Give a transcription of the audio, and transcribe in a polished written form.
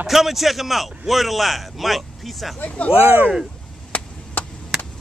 Come and check him out. Word Alive. Mike, peace out. Word.